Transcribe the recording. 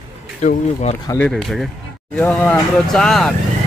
यो घर खाली रहेछ क्या। यो हो हाम्रो चाट।